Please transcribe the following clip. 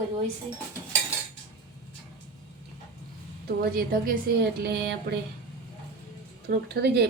જ હોય છે. તો હજી ધગે છે એટલે આપણે થોડુંક ઠરી જાય.